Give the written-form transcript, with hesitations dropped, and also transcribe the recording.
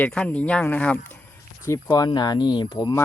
7 คันที่ย่างนะครับ คลิปก่อนหน้านี้ผมมา